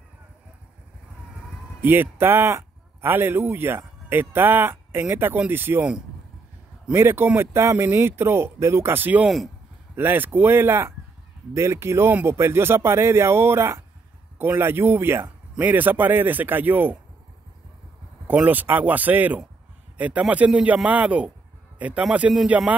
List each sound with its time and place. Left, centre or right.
1.8 s speech: right
6.9 s speech: right
18.5 s a man's voice: right